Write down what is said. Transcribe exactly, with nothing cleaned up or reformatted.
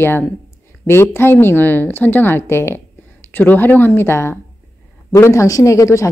위한 매입 타이밍을 선정할 때 주로 활용합니다. 물론 당신에게도.